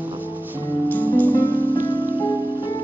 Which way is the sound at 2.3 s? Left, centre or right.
Right.